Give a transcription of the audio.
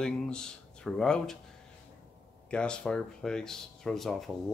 Things throughout. Gas fireplace throws off a